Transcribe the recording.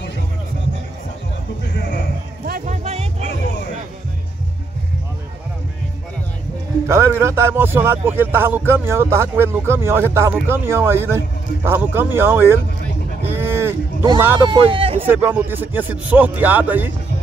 Vai, vai, vai, entra. Galera, o Irã tá emocionado porque ele tava no caminhão, eu tava com ele no caminhão, a gente tava no caminhão aí, né? Tava no caminhão ele. E do nada recebeu a notícia que tinha sido sorteado aí.